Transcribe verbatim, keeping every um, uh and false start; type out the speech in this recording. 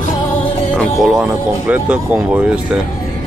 În coloană completă, convoiul este.